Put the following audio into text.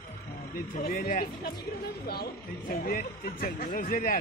A teď se vyjede, Tam nikdo nevzal. Teď se rozjede.